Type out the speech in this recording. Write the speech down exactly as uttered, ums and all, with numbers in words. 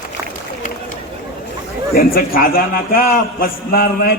त्यांचं खाजा नका, फसणार नाही.